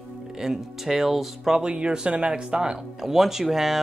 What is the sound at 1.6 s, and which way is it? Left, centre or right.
Speech, right.